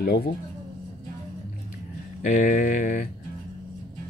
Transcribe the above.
Λόγου.